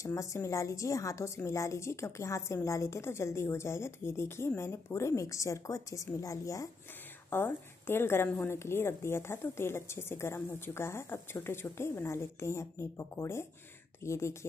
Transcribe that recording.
चम्मच से मिला लीजिए, हाथों से मिला लीजिए, क्योंकि हाथ से मिला लेते हैं तो जल्दी हो जाएगा। तो ये देखिए मैंने पूरे मिक्सचर को अच्छे से मिला लिया है और तेल गर्म होने के लिए रख दिया था, तो तेल अच्छे से गर्म हो चुका है। अब छोटे छोटे बना लेते हैं अपने पकौड़े। तो ये देखिए।